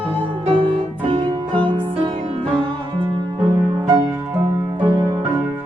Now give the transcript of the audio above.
Діток з кімнат.